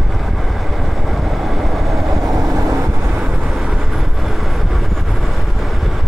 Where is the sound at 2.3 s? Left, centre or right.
Right.